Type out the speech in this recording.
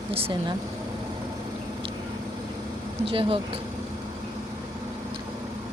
হয়েছে না। যাই হোক।